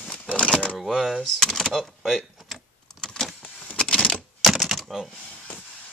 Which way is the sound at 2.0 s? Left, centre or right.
Centre.